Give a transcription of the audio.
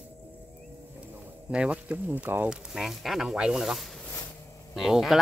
Nay bắt chúng con cồ. Nè, cá nằm quầy luôn nè con. Nè, ồ, cá.